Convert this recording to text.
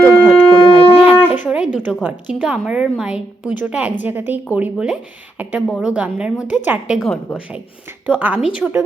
ঘট করে হয়, মানে একটা সরায় দুটো ঘট। কিন্তু আমার আর মায়ের পুজোটা এক জায়গাতেই করি বলে একটা বড় গামলার মধ্যে চারটে ঘট বসাই। তো আমি ছোটো।